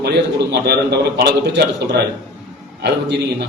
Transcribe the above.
மரியாதை கொடுக்க மாட்டாருன்ற மாதிரி பல குற்றச்சாட்டு சொல்றாரு. அதை பத்தி நீங்க என்ன?